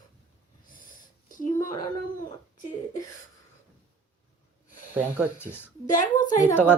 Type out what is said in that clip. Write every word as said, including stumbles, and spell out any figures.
কি মারানা মারছে। প্র্যাঙ্ক করছিস? দেখো সাই। মিথ্যা কথা।